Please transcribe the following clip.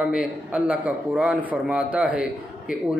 में अल्लाह का कुरान फरमाता है कि।